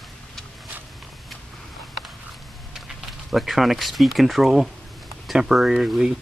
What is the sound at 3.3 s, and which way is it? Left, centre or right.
Speech, centre.